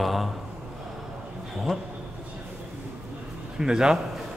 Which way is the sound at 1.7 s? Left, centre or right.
Centre.